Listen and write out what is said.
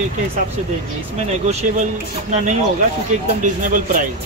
के हिसाब से देंगे। इसमें नेगोशिएबल इतना नहीं होगा क्योंकि एकदम रिजनेबल प्राइस।